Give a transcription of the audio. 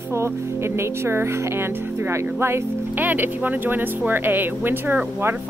In nature and throughout your life. And if you want to join us for a winter waterfall